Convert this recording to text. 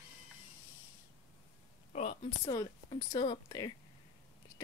Well, I'm still up there.